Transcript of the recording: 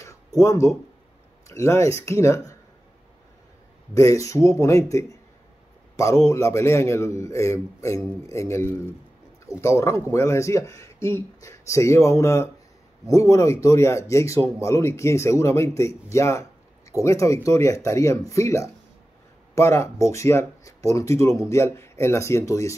Cuando la esquina de su oponente paró la pelea en el octavo round, como ya les decía, y se lleva una muy buena victoria Jason Moloney, quien seguramente ya con esta victoria estaría en fila para boxear por un título mundial en la 118.